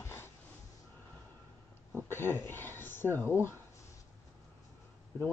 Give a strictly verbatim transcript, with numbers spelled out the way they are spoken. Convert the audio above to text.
Okay, so we don't